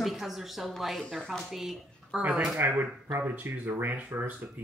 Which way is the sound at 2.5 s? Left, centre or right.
Right.